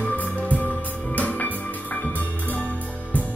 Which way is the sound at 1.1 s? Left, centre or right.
Left.